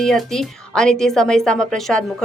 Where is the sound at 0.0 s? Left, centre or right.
Centre.